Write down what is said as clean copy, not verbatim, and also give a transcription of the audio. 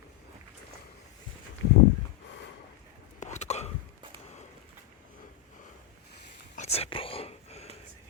Будка. А це про.